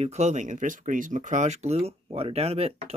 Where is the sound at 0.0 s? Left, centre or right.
Right.